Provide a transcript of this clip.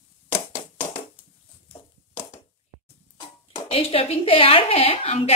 ये स्टफिंग तैयार है। हम।